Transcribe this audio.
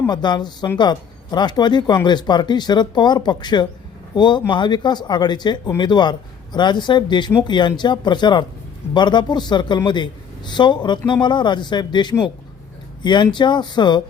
मतदारसंघात राष्ट्रवादी काँग्रेस पार्टी शरद पवार पक्ष व महाविकास आघाडीचे उमेदवार राजेसाहेब देशमुख यांच्या प्रचारार्थ बर्दापूर सर्कलमध्ये सौ रत्नमाला राजेसाहेब देशमुख यांच्यासह.